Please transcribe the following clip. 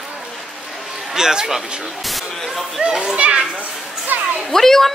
Yeah, that's probably true. What do you want